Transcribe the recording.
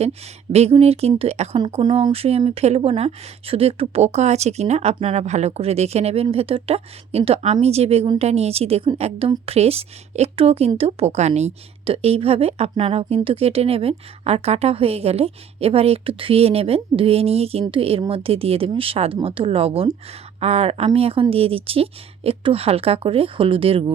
বেগুনের কিন্তু এখন কোনো অংশই আমি ফেলবো না, শুধু একটু পোকা আছে কিনা আপনারা ভালো করে দেখে নেবেন ভেতরটা। কিন্তু আমি যে বেগুনটা নিয়েছি দেখুন একদম ফ্রেশ, একটুও কিন্তু পোকা নেই। তো এইভাবে আপনারাও কিন্তু কেটে নেবেন। আর কাটা হয়ে গেলে এবারে একটু ধুয়ে নেবেন। ধুয়ে নিয়ে কিন্তু এর মধ্যে দিয়ে দেবেন স্বাদ মতো লবণ। আর আমি এখন দিয়ে দিচ্ছি একটু হালকা করে হলুদের গুঁড়ো।